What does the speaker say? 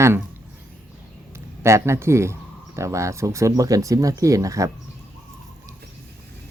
ณ 8 นาที แต่ว่าสูงสุดบ่เกิน 10 นาทีนะครับ